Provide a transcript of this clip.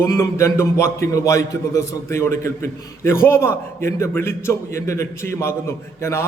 1ഉം 2ഉം വാക്യങ്ങൾ വായിക്കുന്നത് ശ്രദ്ധയോടെ കേൾപ്പിൻ. യഹോവ എന്റെ വെളിച്ചവും എന്റെ രക്ഷയുമാകുന്നു, ഞാൻ.